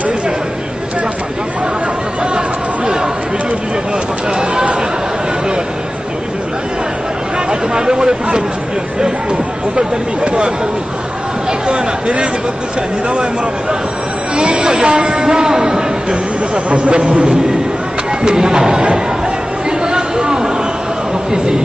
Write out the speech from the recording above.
Gampang, gampang, gampang, gampang, gampang. Идет, идет, надо постоянно давать. Hai mai avem o repriză lui Ciprian. O să-l termin, o să-l termin. Спокойно, передний подключай, не давай ему работать. End of first round. หมดยกที่หนึ่ง Second round. ยกที่สี่